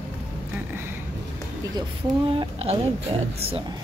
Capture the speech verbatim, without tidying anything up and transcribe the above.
Uh, you got four elevator.